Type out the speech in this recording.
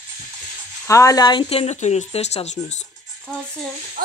Hala internet oynuyorsun, ders çalışmıyorsun. Kalsın.